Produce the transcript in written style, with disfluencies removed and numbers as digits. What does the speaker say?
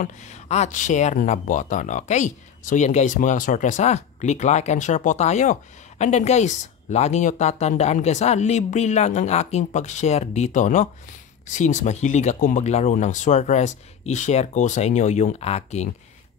At share na button. Okay? So yan guys mga Swertres ha. Click like and share po tayo. And then guys, lagi nyo tatandaan guys ha, libre lang ang aking pag-share dito, no? Since mahilig ako maglaro ng Swertres, i-share ko sa inyo yung aking